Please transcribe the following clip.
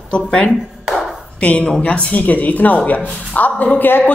तो पेंटेन हो गया, ठीक है जी, इतना हो गया। आप देखो क्या है,